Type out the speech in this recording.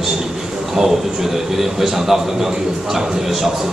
西，然后我就觉得有点回想到刚刚讲的那个小时。